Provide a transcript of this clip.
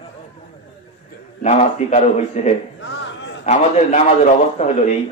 নামাজ কি কারো হয়েছে? আমাদের নামাজের অবস্থা হলো এই।